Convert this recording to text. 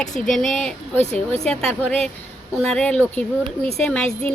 অ্যাক্সিডেন্টে হয়েছে, তারপরে ওনারে লক্ষ্মীপুর নিচে মাইজদি।